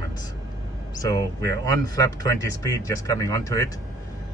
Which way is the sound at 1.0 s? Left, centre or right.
Centre.